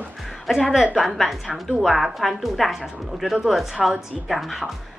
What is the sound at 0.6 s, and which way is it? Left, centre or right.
Speech, centre.